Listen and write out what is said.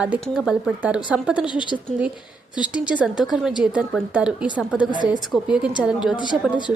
ఆర్థికంగా బలపడతారు. సంపదను సృష్టించే సంతోషకరమైన జీవితాన్ని పొందుతారు. ఈ సంపదకు శ్రేయస్సుకు ఉపయోగించాలని జ్యోతిష పండితులు.